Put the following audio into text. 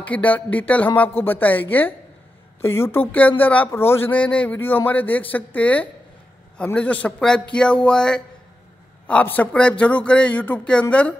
बाकी डिटेल हम आपको बताएंगे। तो यूट्यूब के अंदर आप रोज़ नए नए वीडियो हमारे देख सकते हैं। हमने जो सब्सक्राइब किया हुआ है आप सब्सक्राइब जरूर करें यूट्यूब के अंदर।